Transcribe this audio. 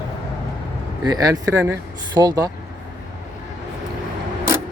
El freni solda.